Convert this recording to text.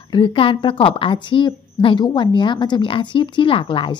หรือการประกอบอาชีพในทุกวันนี้มันจะมีอาชีพที่หลากหลาย